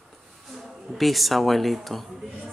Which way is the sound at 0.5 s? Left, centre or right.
Centre.